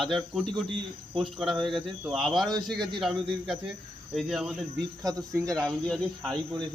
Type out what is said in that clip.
হাজার কোটি কোটি পোস্ট করা হয়ে গেছে। তো আবারও এসে গেছি রানুদির কাছে। এই যে আমাদের বিখ্যাত সিঙ্গার রানুদি আজকে শাড়ি পরে।